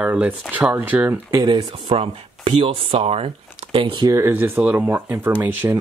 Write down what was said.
Wireless charger. It is from Peoser. And here is just a little more information